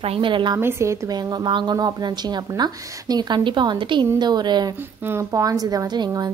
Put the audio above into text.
Primer எல்லாமே சேர்த்து வாங்கணும் அப்படின்னு நினச்சிங்க அப்படின்னா நீங்கள் கண்டிப்பாக வந்துட்டு இந்த ஒரு பாண்ட்ஸ் இதை வந்துட்டு நீங்கள் வந்து.